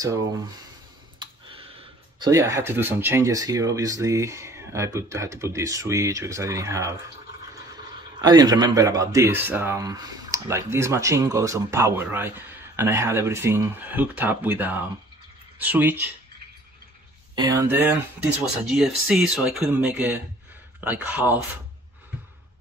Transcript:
So yeah, I had to do some changes here, obviously. I had to put this switch because I didn't remember about this. Like this machine goes on power, right? And I had everything hooked up with a switch. And then this was a GFC, so I couldn't make it like half.